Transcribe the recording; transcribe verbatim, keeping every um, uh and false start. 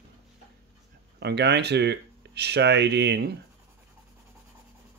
I'm going to shade in.